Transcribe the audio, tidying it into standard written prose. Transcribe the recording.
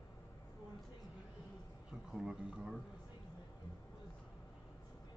It's a cool looking card.